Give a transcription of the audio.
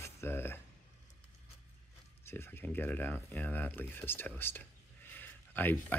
The, see if I can get it out. Yeah, that leaf is toast. I